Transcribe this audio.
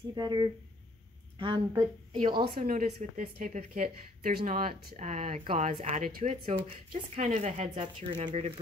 See better. But you'll also notice with this type of kit, there's not gauze added to it. So just kind of a heads up to remember to